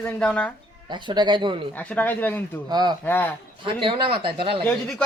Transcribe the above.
জানি দাও না। 100 টাকাই দেবনি। 100 টাকাই দিবা কিন্তু। হ্যাঁ। হ্যাঁ। থাকেও না মাথায় ধরা লাগে। কেউ যদি।